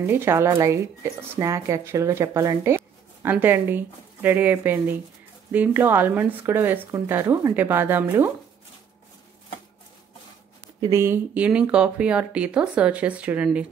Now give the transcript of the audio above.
చాలా light snack యాక్చువల్గా చెప్పాలంటే. అంతే అండి, రెడీ అయిపోయింది. దీంట్లో ఆల్మండ్స్ కూడా వేసుకుంటారు, అంటే బాదాంలు. ఇది evening coffee or టీతో serve చేసి చూడండి.